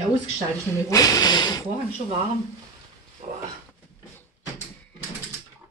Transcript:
Ausgestaltet, ist nämlich ruhig, aber ist der Vorhang schon warm. Boah.